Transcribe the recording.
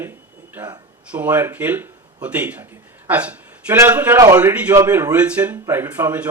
এটা সময়ের খেল হতেই থাকে। আচ্ছা, চলে আসবো যারা অলরেডি জবে রয়েছেন, প্রাইভেট ফার্মে।